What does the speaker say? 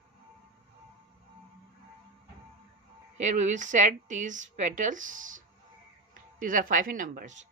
Here we will set these petals. These are 5 in numbers.